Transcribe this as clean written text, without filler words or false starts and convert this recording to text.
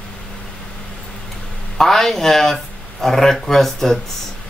I have requested.